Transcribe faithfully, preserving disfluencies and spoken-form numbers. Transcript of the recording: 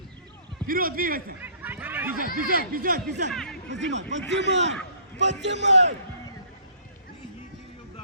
Вперед, двигайся! Бежать, бежать, бежать, бежать! Поднимай, поднимай! Поднимай!